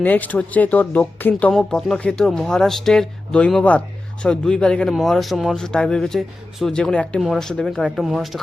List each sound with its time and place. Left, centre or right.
0.0 s speech: left
1.7 s speech: centre
4.9 s speech: centre
5.6 s speech: centre
7.2 s speech: centre